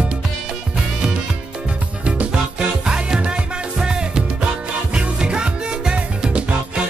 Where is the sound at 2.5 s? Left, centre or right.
Right.